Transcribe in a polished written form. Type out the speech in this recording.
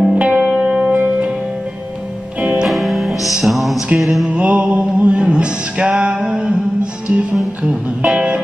Sun's getting low and the sky's different colors.